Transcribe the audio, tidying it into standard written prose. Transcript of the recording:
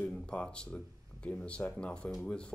Certain parts of the game in the second half when we were.